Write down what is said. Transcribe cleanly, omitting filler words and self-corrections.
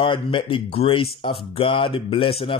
Make the grace of God, the blessing of